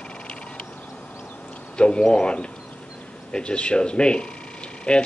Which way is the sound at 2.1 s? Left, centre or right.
Left.